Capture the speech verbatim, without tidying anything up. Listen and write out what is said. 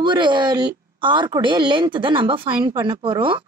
ஒரு ஆர்க்குடைய லென்த் தான் நம்ம ஃபைண்ட் பண்ண போகிறோம்.